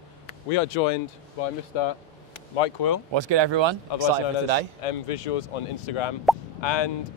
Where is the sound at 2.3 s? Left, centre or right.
Left.